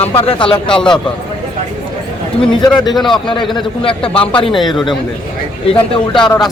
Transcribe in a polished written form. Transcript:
Bumper দেয় তাহলে একটা আলাদা ব্যাপার। তুমি নিজেরা দেখে নাও আপনারা এখানে যে কোনো একটা বাম্পারই নেই এই রোডের মধ্যে। এখান থেকে উল্টা আরো।